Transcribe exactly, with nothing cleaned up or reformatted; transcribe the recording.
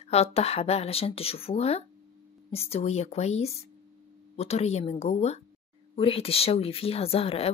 هقطعها بقى علشان تشوفوها مستوية كويس وطرية من جوه، وريحة الشوي فيها ظاهرة قوي.